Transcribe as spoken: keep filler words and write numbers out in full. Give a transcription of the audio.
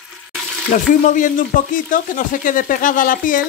Los fui moviendo un poquito, que no se quede pegada la piel.